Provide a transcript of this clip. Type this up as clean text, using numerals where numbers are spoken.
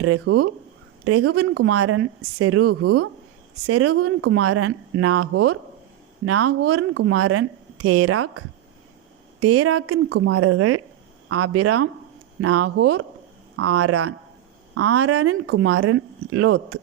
ரெகு, ரெகுவின் குமாரன் செரூகு, செரூகுவின் குமாரன் நாகோர், நாகோரின் குமாரன் தேராக், தேராக்கின் குமாரர்கள் ஆபிராம், நாகோர், ஆரான். ஆரானின் குமாரன் லோத்.